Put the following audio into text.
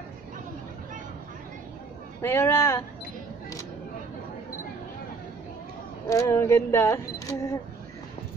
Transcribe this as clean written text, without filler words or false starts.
Mayora. Ah, ganda.